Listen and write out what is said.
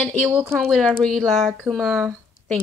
And it will come with a Rilakkuma thing.